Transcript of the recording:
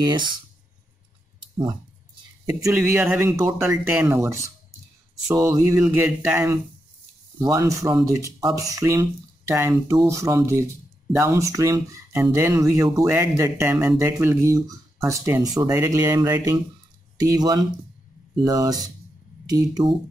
S1. Actually we are having total 10 hours, so we will get time 1 from the upstream, time 2 from the downstream, and then we have to add that time, and that will give us 10. So directly I am writing T1 plus T2.